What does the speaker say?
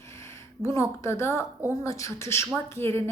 Bu noktada onunla çatışmak yerine